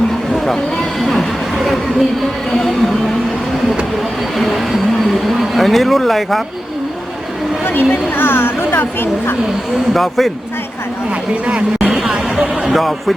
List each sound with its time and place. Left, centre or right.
0.4 s speech: centre
4.4 s speech: centre
7.6 s a woman's voice: left
9.9 s speech: centre
11.4 s speech: right
11.9 s speech: centre